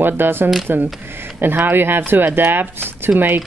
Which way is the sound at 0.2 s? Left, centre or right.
Right.